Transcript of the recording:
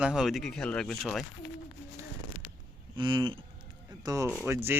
না হয় ওইদিকে খেয়াল রাখবেন সবাই। তো ওই যে।